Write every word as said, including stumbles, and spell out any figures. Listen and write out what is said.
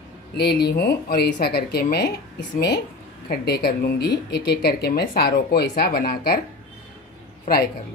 ले ली हूँ और ऐसा करके मैं इसमें खड्डे कर लूँगी। एक एक करके मैं सारों को ऐसा बनाकर फ्राई कर लूँगी।